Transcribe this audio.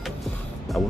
I